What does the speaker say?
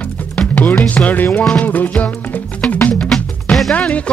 Orísun rẹ̀ wọ́n ń rojọ́. Ẹ̀dá rìn.